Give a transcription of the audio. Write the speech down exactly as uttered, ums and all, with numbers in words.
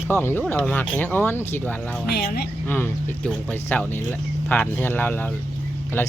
ท้องอยู่เรามักยังอ่อนคิดว่าเราอะ แมวเนี่ย อืมที่จูงไปเสานี่แหละผ่านเฮือนเราเรากำลัง